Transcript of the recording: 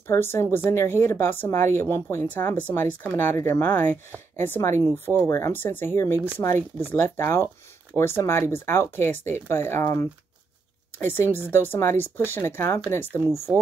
Person was in their head about somebody at one point in time, but somebody's coming out of their mind and somebody moved forward. I'm sensing here maybe somebody was left out or somebody was outcasted, but it seems as though somebody's pushing the confidence to move forward.